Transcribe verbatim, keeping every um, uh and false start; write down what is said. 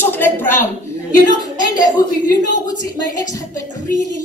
Chocolate brown, you know, and uh, you know ukuthi my ex-husband really.